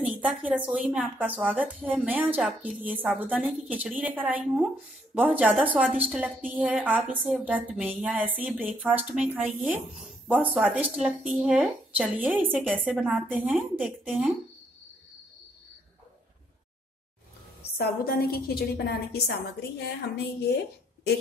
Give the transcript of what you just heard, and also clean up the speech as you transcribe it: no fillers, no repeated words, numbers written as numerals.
नीता की रसोई में आपका स्वागत है। मैं आज आपके लिए साबूदाने की खिचड़ी लेकर आई हूँ। बहुत ज़्यादा स्वादिष्ट लगती है। आप इसे व्रत में या ऐसे ही ब्रेकफास्ट में खाइए, बहुत स्वादिष्ट लगती है। चलिए इसे कैसे बनाते हैं देखते हैं। साबूदाने की खिचड़ी बनाने की सामग्री है, हमने ये एक